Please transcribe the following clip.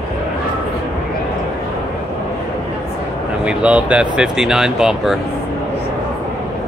And we love that 59 bumper.